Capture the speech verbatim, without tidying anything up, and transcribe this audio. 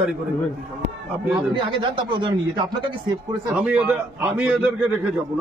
গাড়ি করে আপনি আপনি আগে যান, তারপর ওদের আমি নিয়ে যেতে। আপনাকে আগে সেভ করে স্যার। আমি এদের আমি এদেরকে রেখে যাবো না।